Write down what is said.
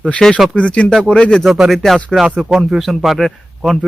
তো সেই সবকিছু চিন্তা করে যে যথারীতি আজকে কনফিউশন পার্টের।